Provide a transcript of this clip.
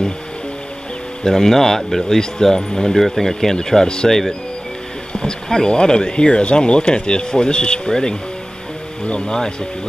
Than I'm not, but at least I'm gonna do everything I can to try to save it. There's quite a lot of it here. As I'm looking at this, boy, this is spreading real nice. If you